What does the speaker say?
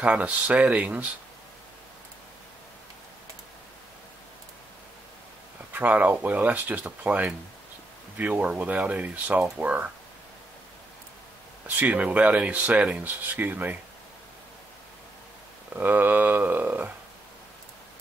Kind of settings. I've tried all, well, that's just a plain viewer without any software. Excuse me, without any settings, excuse me.